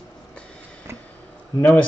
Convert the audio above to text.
Noah